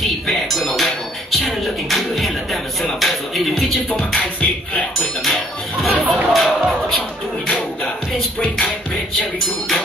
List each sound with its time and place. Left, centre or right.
0.0 s music: centre
1.3 s speech: centre
5.2 s music: centre
6.0 s speech: right
6.3 s music: centre